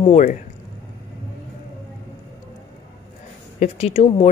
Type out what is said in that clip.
More. 52 more.